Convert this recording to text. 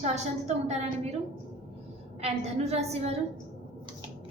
అశాంతితో ఉంటారని మీరు. అండ్ ధనురాశి వారు.